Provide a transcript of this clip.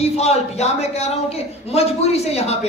Default या मैं कह रहा हूं कि मजबूरी से यहाँ पे।